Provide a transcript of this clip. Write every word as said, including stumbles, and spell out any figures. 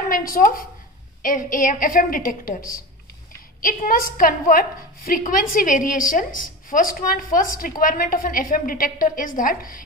Requirements of F M detectors. It must convert frequency variations. First one, first requirement of an F M detector is that